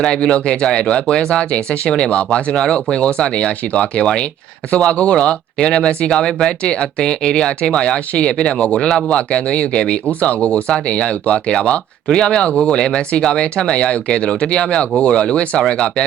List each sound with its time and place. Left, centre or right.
0.0 s speech: centre
9.3 s speech: left